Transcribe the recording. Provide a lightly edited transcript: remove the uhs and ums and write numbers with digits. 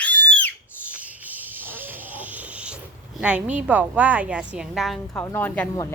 ไหนมี่บอกว่าอย่าเสียงดัง เค้านอนกันหมด